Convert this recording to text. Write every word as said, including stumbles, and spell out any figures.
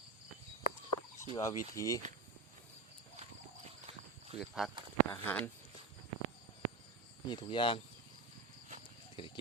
ชีววิถี พืชผักอาหาร มีทุกอย่าง เศรษฐกิจ